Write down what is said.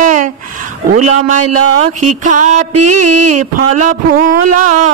ওলমাইল শিখাটি ফল ফুল।